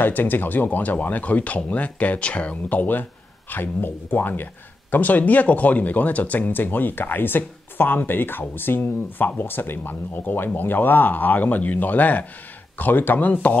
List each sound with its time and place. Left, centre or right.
0.0 s speech: left